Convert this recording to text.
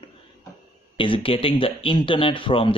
is getting the internet from